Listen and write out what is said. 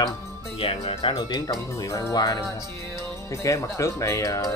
Dàn khá nổi tiếng trong thương hiệu Aiwa này. Thiết kế mặt trước này.